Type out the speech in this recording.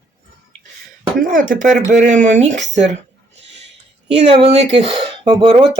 Ну, а тепер беремо міксер і на великих оборотах.